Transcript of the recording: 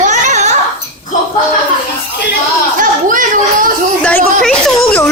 야, 뭐해, 저거. 저거. 나 이거 페이스북에.